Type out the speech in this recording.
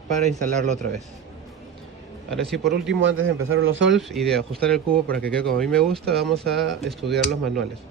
Para instalarlo otra vez. Ahora sí, por último, antes de empezar los solves y de ajustar el cubo para que quede como a mí me gusta, vamos a estudiar los manuales.